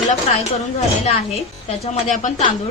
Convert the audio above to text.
Fry करून झालेला आहे. त्याच्यामध्ये आपण तांदूळ.